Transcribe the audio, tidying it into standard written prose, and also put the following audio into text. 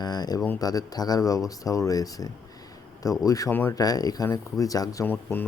এবং তাদের থাকার ব্যবস্থাও রয়েছে। তো ওই সময়টায় এখানে খুবই জাঁকজমকপূর্ণ।